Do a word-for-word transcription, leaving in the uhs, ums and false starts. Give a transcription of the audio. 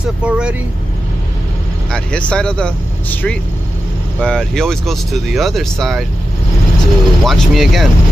Already at his side of the street, but he always goes to the other side to watch me again.